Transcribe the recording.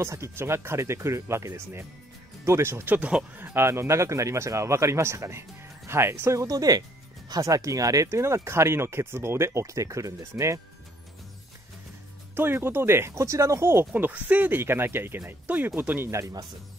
先っちょが枯れてくるわけですね。どうでしょう、ちょっと長くなりましたが、分かりましたかね。はい、そういうことで葉先枯れというのがカリの欠乏で起きてくるんですね。ということで、こちらの方を今度防いでいかなきゃいけないということになります。